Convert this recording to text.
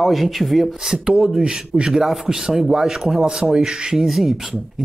A gente vê se todos os gráficos são iguais com relação ao eixo X e Y.